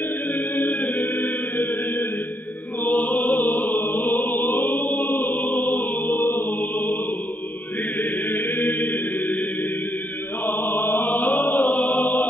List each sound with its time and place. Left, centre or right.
0.6 s music: left
8.0 s chant: left
10.4 s music: left